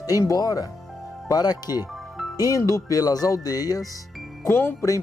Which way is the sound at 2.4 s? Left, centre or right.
Left.